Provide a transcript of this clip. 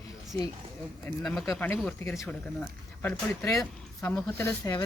നമുക്ക് പണി പൂർത്തീകരിച്ച് കൊടുക്കുന്നത്. പലപ്പോഴും ഇത്രയും സമൂഹത്തിലെ സേവനം.